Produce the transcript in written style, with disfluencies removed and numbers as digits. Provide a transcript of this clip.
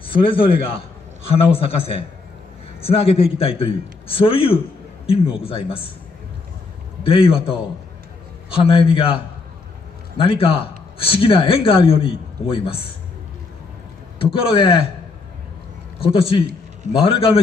それぞれが花を咲かせつなげていきたいという、そういう意味もございます。令和と花弓が何か不思議な縁があるように思います。ところで今年丸亀。